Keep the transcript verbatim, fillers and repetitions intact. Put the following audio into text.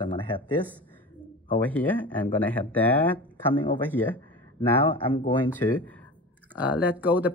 I'm gonna have this over here. I'm gonna have that coming over here. Now I'm going to uh, let go the